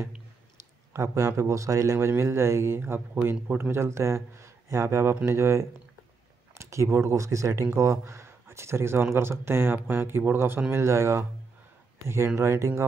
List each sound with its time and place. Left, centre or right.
0.9 s a man's voice: right
10.7 s a man's voice: right
12.4 s a man's voice: right